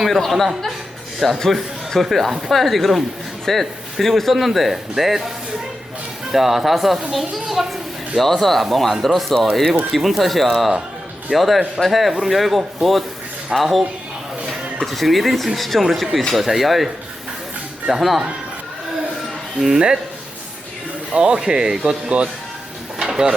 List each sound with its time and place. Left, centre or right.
0.0 s speech: centre
6.3 s a child's voice: centre
8.2 s speech: centre
18.0 s speech: centre
19.5 s speech: centre
21.1 s speech: right
23.0 s a sound: right